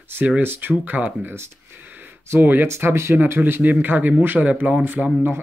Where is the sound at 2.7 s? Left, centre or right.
Right.